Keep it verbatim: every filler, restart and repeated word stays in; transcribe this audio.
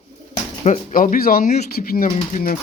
Ya biz anlıyoruz tipinden mipinden.